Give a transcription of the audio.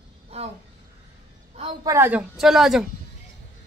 आओ आओ ऊपर आ जाओ, चलो आ जाओ।